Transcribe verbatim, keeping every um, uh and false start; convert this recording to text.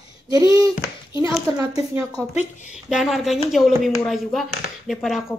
Jadi ini alternatifnya Copic dan harganya jauh lebih murah juga daripada Copic.